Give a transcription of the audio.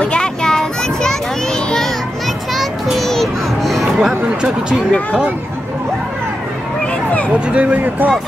Look out, guys. My Chucky. My Chucky. What happened to Chuck E. Cheese? Your cup? What'd you do with your cup?